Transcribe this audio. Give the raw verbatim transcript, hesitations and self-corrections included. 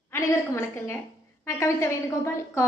அனைவருக்கும் வணக்கங்க. நான் கவிதா வேணுகோபால்.